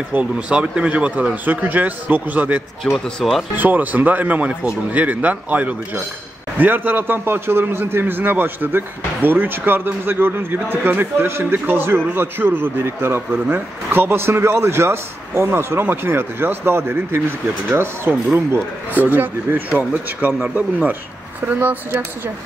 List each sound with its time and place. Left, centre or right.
0.1 s a man's voice: centre
2.8 s speech: centre
3.2 s speech: centre
3.5 s a man's voice: right
21.5 s a man's voice: right